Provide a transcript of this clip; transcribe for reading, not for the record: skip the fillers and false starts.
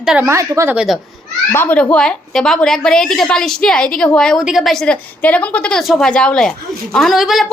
দাঁড়া মা, একটু কথা কই দাও। বাবুরে হুয়ায় তে বাবুর একবার এইদিকে বালিশ দিয়া এদিকে হুয়ায়, ওদিকে বালিশ দিয়া, তো এরকম করতে করতে সোফায় যাও লয়া। এখন ওই বলে।